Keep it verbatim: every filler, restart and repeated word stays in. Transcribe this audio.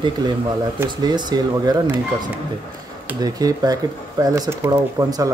Claim वाला है, तो इसलिए सेल वगैरह नहीं कर सकते। तो देखिए पैकेट पहले से थोड़ा ओपन सा।